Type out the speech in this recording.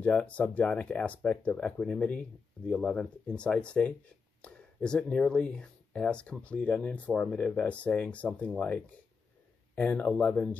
subjhanic aspect of equanimity, the 11th insight stage, isn't nearly as complete and informative as saying something like N11